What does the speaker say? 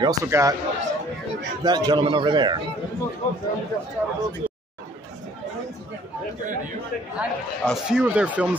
We also got that gentleman over there. A few of their films.